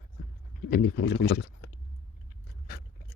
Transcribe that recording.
Emin değilim. O yüzden koymaya çalışıyoruz.